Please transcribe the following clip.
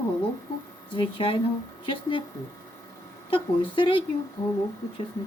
Головку звичайного чеснику. Таку середню головку чеснику.